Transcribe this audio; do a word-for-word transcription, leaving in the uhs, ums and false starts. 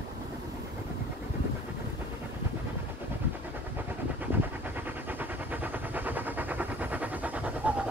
(no speech)